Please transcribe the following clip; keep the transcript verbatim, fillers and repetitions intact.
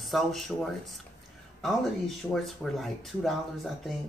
So shorts. All of these shorts were like two dollars, I think.